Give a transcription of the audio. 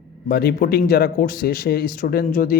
বা রিপোর্টিং যারা করছে সে স্টুডেন্ট যদি